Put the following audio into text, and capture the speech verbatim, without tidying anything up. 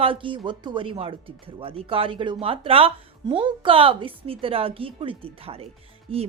ಒತ್ತುವರಿ ಮಾಡುತ್ತಿದ್ದರು. ಅಧಿಕಾರಿಗಳು ಮಾತ್ರ ಮೂಕ ವಿಸ್ಮಿತರಾಗಿ ಕುಳಿತಿದ್ದಾರೆ. ಈ.